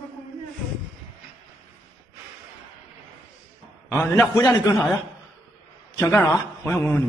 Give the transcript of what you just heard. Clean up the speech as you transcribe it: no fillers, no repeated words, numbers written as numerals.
啊，人家回家你干啥呀？想干啥？我想问问你。